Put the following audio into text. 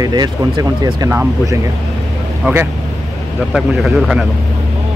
Dates कौन से कौन से इसके नाम पूछेंगे। ओके, जब तक मुझे खजूर खाने दो।